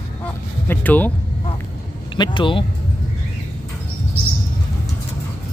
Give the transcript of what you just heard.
Mittu, Mittu.